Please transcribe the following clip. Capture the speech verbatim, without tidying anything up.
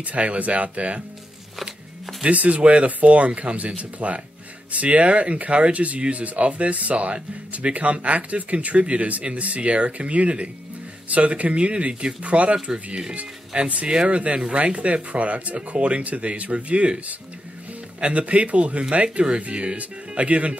Retailers out there. This is where the forum comes into play. Sierra encourages users of their site to become active contributors in the Sierra community. So the community give product reviews, and Sierra then rank their products according to these reviews. And the people who make the reviews are given